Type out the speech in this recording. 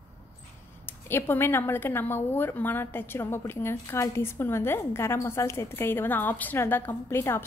எப்போவுமே நம்மளுக்கு நம்ம ஊர் மன டச் ரொம்ப பிடிக்குங்க. 1/4 டீஸ்பூன் வந்து கரம் மசாலா சேர்த்துக்கிறேன். இது வந்து ஆப்ஷனல் தான், கம்ப்ளீட் ஆப்ஷனல்.